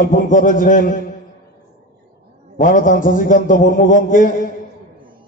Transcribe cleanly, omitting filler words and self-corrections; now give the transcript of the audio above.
ᱠᱚᱞᱮᱡᱽ ᱨᱮᱱ ᱢᱟᱱᱚᱛᱟᱱ ᱥᱚᱥᱤᱠᱟᱱᱛᱚ ᱢᱩᱨᱢᱩ ᱜᱚᱢᱠᱮ᱾